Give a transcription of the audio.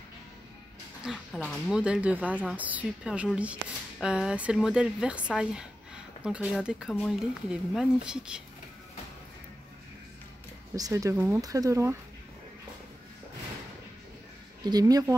Alors un modèle de vase, hein, super joli. C'est le modèle Versailles. Donc regardez comment il est magnifique. J'essaie de vous montrer de loin. Il est miroir.